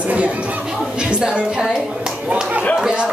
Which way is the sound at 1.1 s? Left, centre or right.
Centre.